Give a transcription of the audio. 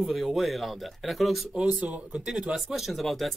your way around that. And I can also continue to ask questions about that.